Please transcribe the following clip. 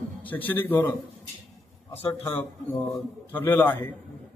शैक्षणिक धोरण असं ठरलेलं आहे.